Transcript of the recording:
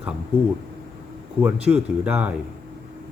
คำพูด ควรเชื่อถือได้